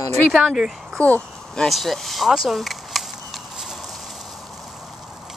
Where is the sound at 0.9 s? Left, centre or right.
Left.